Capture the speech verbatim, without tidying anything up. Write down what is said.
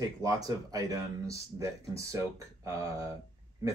Take lots of items that can soak uh,